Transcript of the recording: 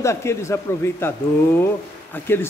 Daqueles aproveitador, aqueles